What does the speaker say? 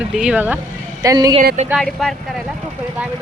गर्दी बघा. त्यांनी गेले तर गाडी पार्क करायला, तोपर्यंत आम्ही.